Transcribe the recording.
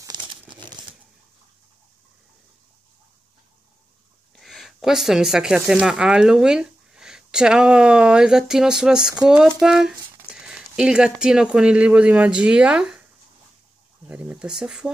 Questo mi sa che è a tema Halloween. C'è, oh, il gattino sulla scopa, il gattino con il libro di magia. Magari mettesse a fuoco.